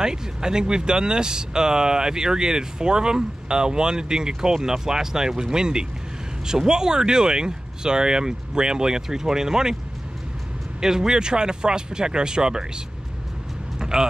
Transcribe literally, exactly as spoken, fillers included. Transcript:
I think we've done this. Uh, I've irrigated four of them. Uh, one didn't get cold enough. Last night it was windy. So what we're doing, sorry, I'm rambling at three twenty in the morning, is we are trying to frost protect our strawberries. Uh,